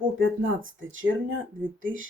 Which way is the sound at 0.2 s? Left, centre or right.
Right.